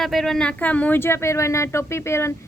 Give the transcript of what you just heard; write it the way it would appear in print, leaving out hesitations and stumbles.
પહેરવાના, આખા મોજા પહેરવાના, ટોપી પહેરવાના.